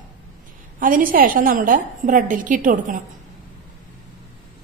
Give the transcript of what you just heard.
അതിനുശേഷം നമ്മുടെ ബ്രെഡിലേക്ക് ഇട്ട് കൊടുക്കണം.